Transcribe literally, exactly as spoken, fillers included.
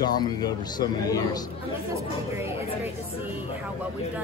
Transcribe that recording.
Dominant over so many years. Um, it feels pretty great. It's great to see how well we've done.